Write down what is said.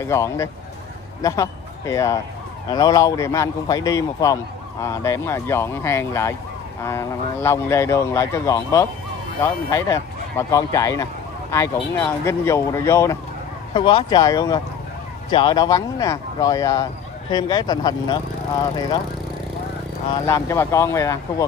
Gòn đi. Đó thì lâu lâu thì mấy anh cũng phải đi một vòng để mà dọn hàng lại, lòng lề đường lại cho gọn bớt. Đó mình thấy nè, bà con chạy nè, ai cũng ginh dù rồi vô nè, quá trời luôn rồi. Chợ đã vắng nè, rồi thêm cái tình hình nữa, thì đó làm cho bà con về nè, khu vực.